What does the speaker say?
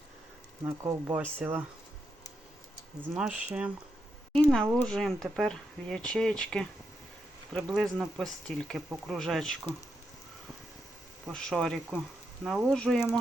Наковбасила. Змащуємо. І наложуємо тепер в ячеєчки приблизно по стільки, по кружечку, по шарику. Наложуємо.